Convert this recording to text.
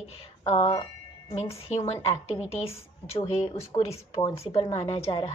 Means human activities जो है उसको रिस्पॉन्सिबल माना जा रहा।